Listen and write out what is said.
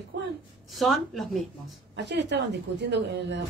¿Cuál? Son los mismos. Ayer estaban discutiendo en la